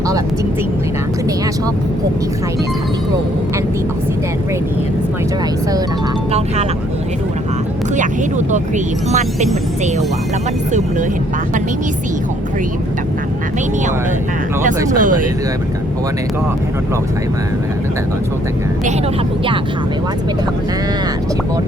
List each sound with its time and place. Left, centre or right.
14.9 s speech: right